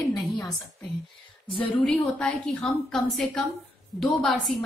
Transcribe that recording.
नहीं आ सकते हैं। जरूरी होता है कि हम कम से कम 2 बार सीमन।